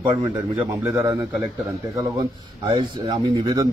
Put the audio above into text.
डिपार्टमेंटान म्हणजे मामलेदारान, कलेक्टरान. तेका लागून आयज आमी निवेदन.